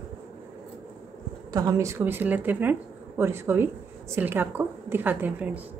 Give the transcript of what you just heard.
तो हम इसको भी सिल लेते हैं फ्रेंड्स और इसको भी सिल के आपको दिखाते हैं फ्रेंड्स।